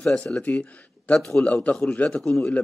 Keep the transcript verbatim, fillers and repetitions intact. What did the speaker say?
التي تدخل أو تخرج لا تكون إلا.